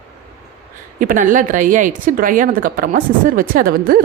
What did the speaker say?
இப்போ நல்லா ட்ரை ஆகிடுச்சு. ட்ரை ஆனதுக்கப்புறமா சிசர் வச்சு அதை வந்து